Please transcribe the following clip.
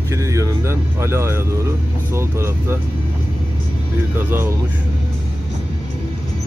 Dikili yönünden Aliağa'ya doğru sol tarafta bir kaza olmuş.